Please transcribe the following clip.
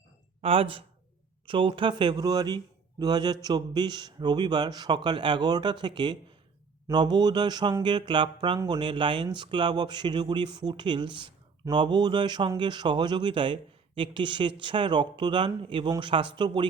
আজ 4 ফেব্রুয়ারি 2024 রবিবার সকাল 11টা থেকে নব উদয় সংঘের ক্লাব প্রাঙ্গণে Lions Club of Siliguri Foothills Nab Uday সংঘের সহযোগিতায় একটি স্বেচ্ছায় রক্তদান এবং স্বাস্থ্য পরীক্ষা।